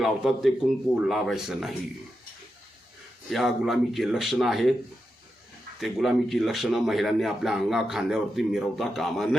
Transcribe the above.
लावतात ते कुंकू लावायचं नाही. या गुलामीची लक्षणं आहेत. ते गुलामीची लक्षणं महिलांनी आपल्या अंगा खांद्यावरती मिरवता कामा नये.